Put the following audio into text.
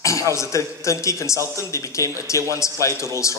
I was a turnkey consultant. They became a tier one supplier to Rolls-Royce.